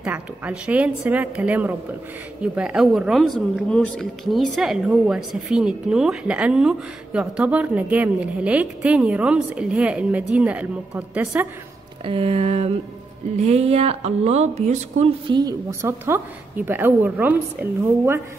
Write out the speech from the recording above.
بتاعته علشان سمع كلام ربنا. يبقى أول رمز من رموز الكنيسة اللي هو سفينة نوح، لأنه يعتبر نجاة من الهلاك. تاني رمز اللي هي المدينة المقدسة، اللي هي الله بيسكن في وسطها. يبقى أول رمز اللي هو